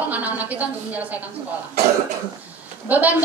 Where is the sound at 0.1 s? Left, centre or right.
Centre.